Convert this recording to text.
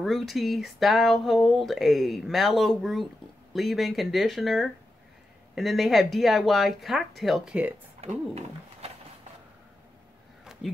Rootie Style Hold, a Mallow Root leave-in conditioner. And then they have DIY cocktail kits. Ooh. You